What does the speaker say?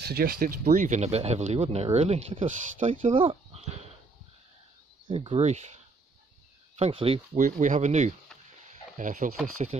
Suggest it's breathing a bit heavily, wouldn't it, really? Look at the state of that. Good grief. Thankfully, we have a new air filter sitting.